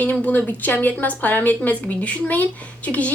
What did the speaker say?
Benim buna bütçem yetmez, param yetmez gibi düşünmeyin. Çünkü